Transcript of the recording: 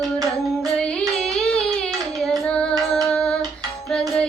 ರಂಗಯ್ಯನ.